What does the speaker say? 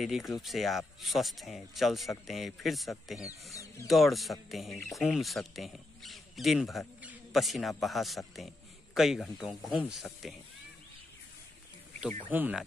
शारीरिक रूप से आप स्वस्थ हैं, चल सकते हैं, फिर सकते हैं, दौड़ सकते हैं, घूम सकते हैं, दिन भर पसीना बहा सकते हैं, कई घंटों घूम सकते हैं, तो घूमना।